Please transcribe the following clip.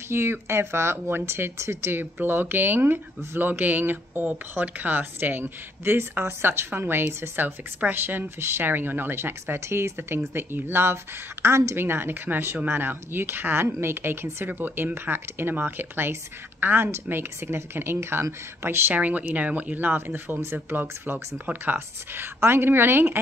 If you ever wanted to do blogging, vlogging, or podcasting, these are such fun ways for self-expression, for sharing your knowledge and expertise, the things that you love, and doing that in a commercial manner. You can make a considerable impact in a marketplace and make significant income by sharing what you know and what you love in the forms of blogs, vlogs, and podcasts. I'm going to be running